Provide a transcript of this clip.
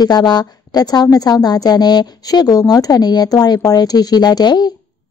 ကပါတချောင်းနှစ်ချောင်းသာကြံတဲ့ရှေ့ကိုငေါထွက်နေတဲ့သွားတွေပေါ်တဲ့ထိရှိလိုက်တယ်။